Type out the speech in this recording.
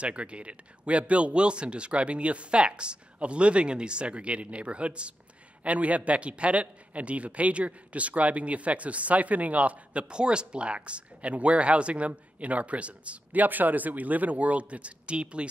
Segregated. We have Bill Wilson describing the effects of living in these segregated neighborhoods. And we have Becky Pettit and Diva Pager describing the effects of siphoning off the poorest blacks and warehousing them in our prisons. The upshot is that we live in a world that's deeply